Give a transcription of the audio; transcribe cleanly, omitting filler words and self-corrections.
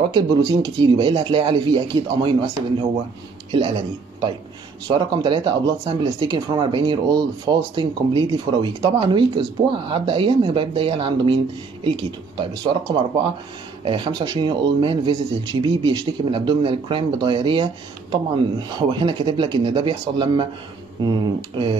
واكل بروتين كتير، يبقى إيه اللي هتلاقي عالي فيه؟ أكيد amino acid اللي هو الالانين. طيب السؤال رقم 3، a blood sample is taken from 40 year old fasting completely for a week. طبعا week أسبوع عدى أيام، يبقى يبدا يعلى عنده مين؟ الكيتو. طيب السؤال رقم 4، 25 year old man visit ال GP، بيشتكي من abdominal cramp، diarrhea. طبعا هو هنا كاتب لك ان ده بيحصل لما.